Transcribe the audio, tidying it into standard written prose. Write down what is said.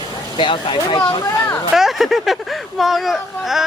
แต่เอาสายไฟช็อตใส่ด้วย มองอยู่เอ